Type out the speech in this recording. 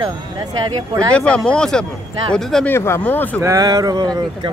Gracias a Dios por ahí. Usted es famosa, claro. Usted también es famoso. Claro.